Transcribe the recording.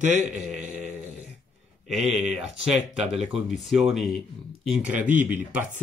E accetta delle condizioni incredibili, pazzesche.